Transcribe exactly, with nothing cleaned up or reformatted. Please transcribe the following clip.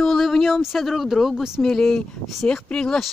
Улыбнемся друг другу смелей, всех приглашаем.